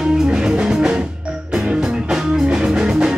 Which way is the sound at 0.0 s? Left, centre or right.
Centre.